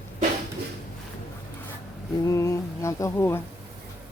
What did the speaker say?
กินน้ำเต้าหู้ไหม